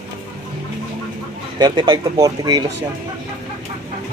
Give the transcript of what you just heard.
35 to 40 kilos yan.